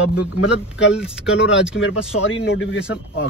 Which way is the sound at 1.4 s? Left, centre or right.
Left.